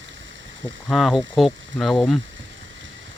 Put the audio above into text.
6566นะครับผม